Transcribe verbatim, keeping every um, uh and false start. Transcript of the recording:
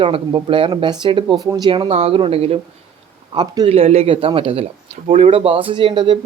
നടക്കുമ്പോൾ പ്ലെയറിന് ബെസ്റ്റായിട്ട് പെർഫോം ചെയ്യണമെന്ന് ആഗ്രഹമുണ്ടെങ്കിലും up to the ലെവലിലേക്ക് എത്താൻ പറ്റത്തില്ല. അപ്പോൾ ഇവിടെ ബാഴ്സ ചെയ്യേണ്ടത്.